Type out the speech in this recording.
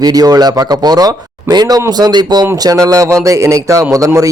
வீடியோவில் பார்க்க போகிறோம். மீண்டும் சந்திப்போம். சேனலை வந்து இன்னைக்கு தான் முதன்முறை.